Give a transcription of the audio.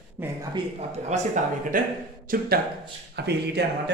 මේ අපි අවශ්‍යතාවයකට චුට්ටක් අපි එළියට යනවට.